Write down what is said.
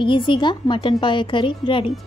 ఈజీగా mutton paya curry ready.